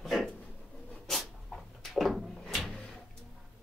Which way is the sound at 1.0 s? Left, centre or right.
Centre.